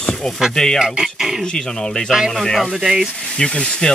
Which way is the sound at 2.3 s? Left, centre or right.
Centre.